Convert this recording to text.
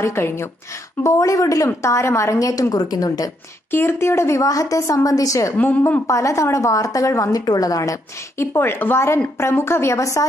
കഴിഞ്ഞു. ബോളിവുഡിലും താരം അരങ്ങേറ്റം കുറിക്കുന്നുണ്ട്. കീർത്തിയുടെ വിവാഹത്തെ സംബന്ധിച്ച് മുമ്പും പലതവണ വാർത്തകൾ വന്നിട്ടുള്ളതാണ്. ഇപ്പോൾ വരൻ പ്രമുഖ വ്യവസായ